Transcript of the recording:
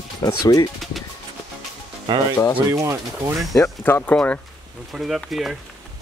That's sweet. All right, awesome. What do you want? In the corner? Yep, top corner. We'll put it up here.